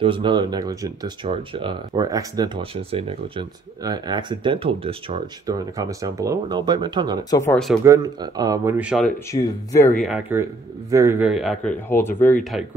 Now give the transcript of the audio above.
there was another negligent discharge, or accidental, I shouldn't say negligent, accidental discharge, throw in the comments down below and I'll bite my tongue on it. So far, so good. When we shot it, she's very accurate, very, very accurate. Holds a very tight